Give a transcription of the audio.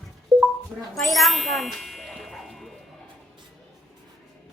Pairangkan.